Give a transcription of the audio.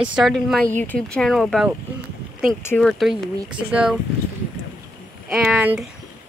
I started my YouTube channel about, I think, 2 or 3 weeks ago, and